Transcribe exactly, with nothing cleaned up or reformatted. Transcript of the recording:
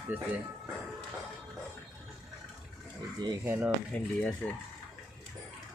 এই যে এখানেও ভেন্ডি আছে।